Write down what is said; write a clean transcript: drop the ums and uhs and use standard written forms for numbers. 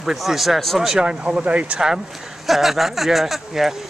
With his sunshine holiday tan. Yeah.